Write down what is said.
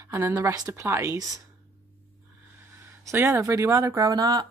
And then the rest are plays. So yeah, they're really well, they're growing up.